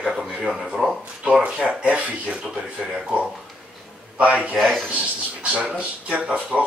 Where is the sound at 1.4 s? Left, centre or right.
Right.